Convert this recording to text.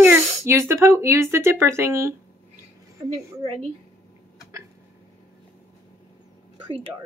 Use the dipper thingy. I think we're ready. Pretty dark.